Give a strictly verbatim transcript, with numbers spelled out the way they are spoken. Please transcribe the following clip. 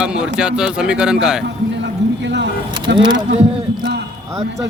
मोर्चाचं समीकरण काय? हे म्हणजे आजचा.